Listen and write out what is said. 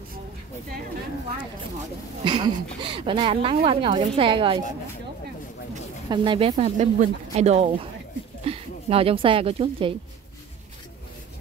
Bữa nay anh nắng quá, anh ngồi trong xe rồi. Hôm nay bé Vinh idol ngồi trong xe của chú anh chị.